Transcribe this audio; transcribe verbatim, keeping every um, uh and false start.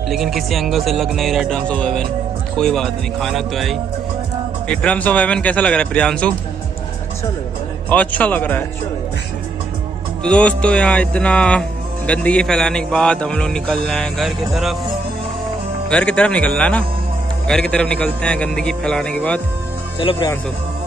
लेकिन किसी एंगल से लग नहीं रहा drums of haven. कोई बात नहीं, खाना तो है ही। ये drums of haven कैसा लग रहा है प्रियांशु? अच्छा लग रहा है। अच्छा लग रहा है। अच्छा लग रहा है। तो दोस्तों यहाँ इतना गंदगी फैलाने के बाद हम लोग निकल रहे हैं घर की तरफ। घर की तरफ निकलना है ना, घर की तरफ निकलते हैं गंदगी फैलाने के बाद। चलो प्रियांशु।